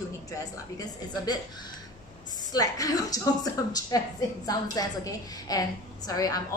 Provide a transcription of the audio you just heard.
Tunic dress lah, because it's a bit slack kind of cheongsam dress in some sense, okay? And sorry, I'm